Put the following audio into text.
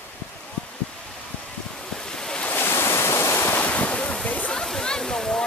They're basically in the water.